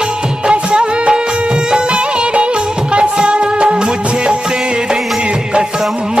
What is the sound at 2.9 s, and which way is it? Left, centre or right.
Music, right.